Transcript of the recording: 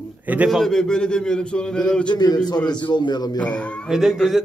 Hedef Böyle Bey, böyle demeyelim, sonra neler çıkıyor bilmiyoruz. Demeyelim, sonra rezil olmayalım ya. Hedef.